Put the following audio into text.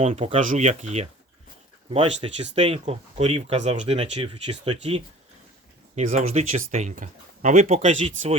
Вон покажу, як є. Бачите, чистенько, корівка завжди в чистоті і завжди чистенька. А ви покажіть свої.